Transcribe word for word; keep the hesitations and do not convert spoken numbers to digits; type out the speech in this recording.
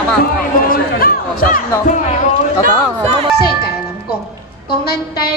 妈，谢谢，小心哦。老大，世界人讲，讲咱台。